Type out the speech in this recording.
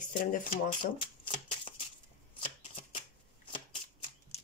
Extrem de frumoasă.